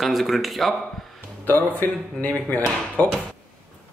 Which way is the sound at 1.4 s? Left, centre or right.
Left.